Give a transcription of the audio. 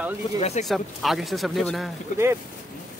सब आगे से सबने बनाया।